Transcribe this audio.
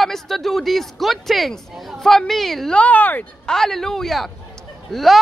Promised to do these good things for me, Lord. Hallelujah. Lord.